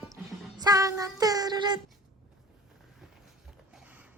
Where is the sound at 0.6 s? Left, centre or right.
Centre.